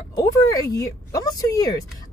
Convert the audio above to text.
Over a year, almost 2 years.